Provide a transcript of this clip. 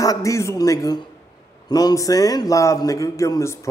Cock Diesel nigga. Know what I'm saying? Live nigga. Give him his